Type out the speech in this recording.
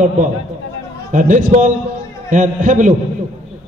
Ball. And next ball and have a look.